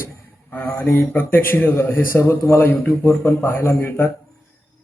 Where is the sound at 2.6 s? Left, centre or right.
Left.